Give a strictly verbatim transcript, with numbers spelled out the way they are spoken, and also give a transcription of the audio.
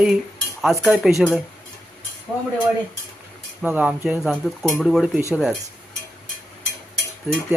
आज काय स्पेशल आहे? कोंबडे वडे. बघा, आमच्या आई सांगतात कोंबडी वडे स्पेशल आहे आज. तरी ते.